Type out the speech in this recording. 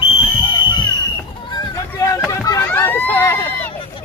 Champion, champion.